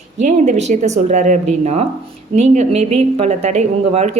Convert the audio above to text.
ஏன் இந்த விஷயத்த சொல்கிறாரு அப்படின்னா, நீங்கள் மேபி பல தடை உங்கள் வாழ்க்கை.